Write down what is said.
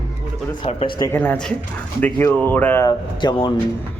ওদের সারপ্রাইজটা এখানে আছে, দেখি ওরা কেমন।